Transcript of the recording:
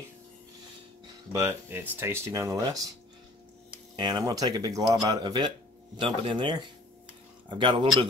But it's tasty nonetheless. And I'm going to take a big glob out of it, dump it in there. I've got a little bit of